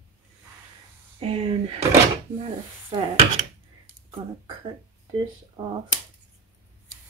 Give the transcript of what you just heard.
And matter of fact, I'm gonna cut this off.